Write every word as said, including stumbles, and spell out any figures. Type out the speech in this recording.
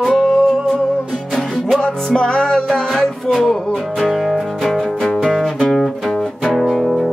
What's my life for?